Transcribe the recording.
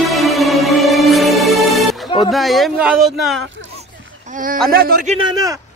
వద్దా, ఏం కాదు వద్దా. అన్నా దొరికిందా అన్న?